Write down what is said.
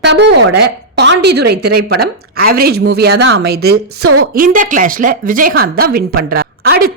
பிரபுவோட பாண்டிதுரை திரைப்படம் ஆவரேஜ் மூவியா தான் அமைது. சோ இந்த கிளாஷ்ல விஜயகாந்த் தான் வின் பண்றார். அடுத்து